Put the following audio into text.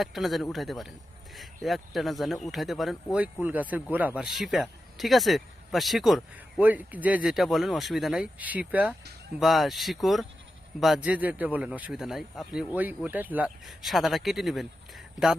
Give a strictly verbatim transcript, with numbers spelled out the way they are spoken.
একটানা যেন উঠাইতে পারেন, একটানা যেন উঠাইতে পারেন ওই কুল গাছের গোড়া বা শিপা, ঠিক আছে, বা শিকড়, ওই যে যেটা বলেন অসুবিধা নাই, শিপা বা শিকড় বা যে যেটা বলেন অসুবিধা নাই, আপনি ওই ওটা সাদাটা কেটে নেবেন।